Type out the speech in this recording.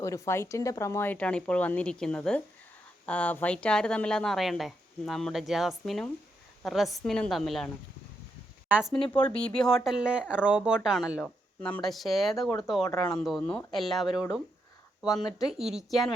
ഒരു ഫൈറ്റിന്റെ പ്രമോ ആയിട്ടാണ് ഇപ്പോൾ വന്നിരിക്കുന്നത്. ഫൈറ്റ് ആര് തമ്മിലാണെന്ന് അറിയണ്ടേ? നമ്മുടെ ജാസ്മിനും റസ്മിനും തമ്മിലാണ്. ജാസ്മിൻ ഇപ്പോൾ ബിബി ഹോട്ടലിലെ റോബോട്ടാണല്ലോ. നമ്മുടെ ശ്വേത കൊടുത്ത ഓർഡറാണെന്ന് തോന്നുന്നു, എല്ലാവരോടും വന്നിട്ട് ഇരിക്കാൻ.